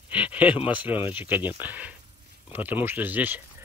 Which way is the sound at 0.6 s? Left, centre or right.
Centre.